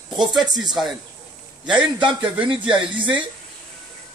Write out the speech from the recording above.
Prophète Israël. Il y a une dame qui est venue dire à Élisée.